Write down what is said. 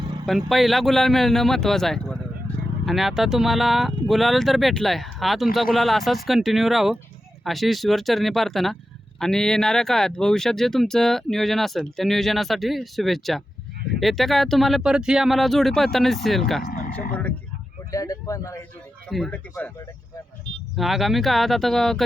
पण पहिला गुलाल मिळणं महत्त्वाचं आहे आणि आता तुम्हाला गुलाल तर भेटला आहे. हा तुमचा गुलाल असाच कंटिन्यू राहो अशी ईश्वरचरणी प्रार्थना आणि येणाऱ्या काळात भविष्यात जे तुमचं नियोजन असेल त्या नियोजनासाठी शुभेच्छा. येत्या काळात तुम्हाला परत ही आम्हाला जोडी पळताना दिसेल का? 100%. पुढल्या अड्ड्यात पळणार आहे जोडी. 100% पळणार. आगामी काळात आता.